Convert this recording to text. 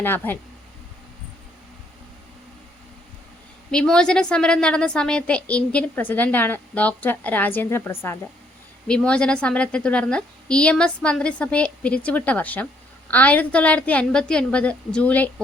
പത്മനാഭൻ. വിമോചന സമരം നടന്ന സമയത്തെ ഇന്ത്യൻ പ്രസിഡന്റാണ് ഡോക്ടർ രാജേന്ദ്ര പ്രസാദ്. വിമോചന സമരത്തെ തുടർന്ന് EMS മന്ത്രിസഭയെ പിരിച്ചുവിട്ട വർഷം 1959 ജൂലൈ.